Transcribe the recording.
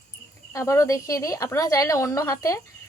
আবারও দেখিয়ে দিই, আপনারা চাইলে অন্য হাতে।